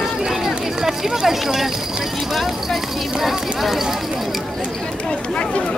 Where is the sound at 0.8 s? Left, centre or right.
Centre.